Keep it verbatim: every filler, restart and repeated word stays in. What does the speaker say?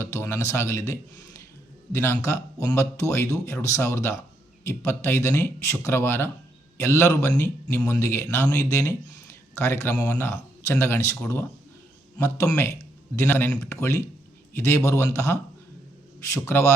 ಇವತ್ತು ನನಸಾಗಲಿದೆ. ದಿನಾಂಕ ಒಂಬತ್ತು ಐದು ಎರಡು ಸಾವಿರದ ಇಪ್ಪತ್ತೈದನೇ ಶುಕ್ರವಾರ. ಎಲ್ಲರೂ ಬನ್ನಿ, ನಿಮ್ಮೊಂದಿಗೆ ನಾನು ಇದ್ದೇನೆ. ಕಾರ್ಯಕ್ರಮವನ್ನು ಚೆಂದಗಾಣಿಸಿಕೊಡುವ. ಮತ್ತೊಮ್ಮೆ ದಿನ ನೆನಪಿಟ್ಕೊಳ್ಳಿ, ಇದೇ ಬರುವಂತಹ ಶುಕ್ರವಾರ.